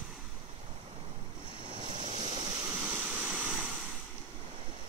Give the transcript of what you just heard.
(no speech)